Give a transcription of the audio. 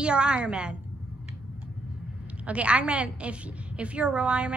Be our Iron Man. Okay, Iron Man, if you're a real Iron Man,